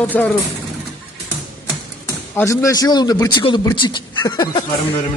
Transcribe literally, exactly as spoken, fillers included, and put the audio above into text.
Tanrım. Acından şey oldum da bırçık oldum bırçık. Kuşların bölümünü.